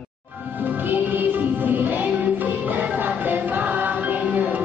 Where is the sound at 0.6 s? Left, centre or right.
Right.